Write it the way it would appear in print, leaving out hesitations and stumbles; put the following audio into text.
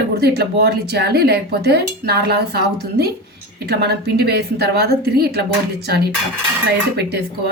ఇట్లా బోర్లు ఇచ్చేయాలి, లేకపోతే నారలాగా సాగుతుంది. ఇట్లా మనం పిండి వేసిన తర్వాత తిరిగి ఇట్లా బోర్లు ఇచ్చాలి. ఇట్లా అయితే పెట్టేసుకోవాలి.